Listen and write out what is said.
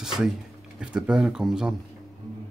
To see if the burner comes on.